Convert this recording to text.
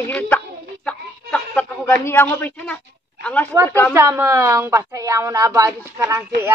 Tak, tak, tak, tak, aku gani ango baitana. Anga wata jamang bacha iangona badi skarangse.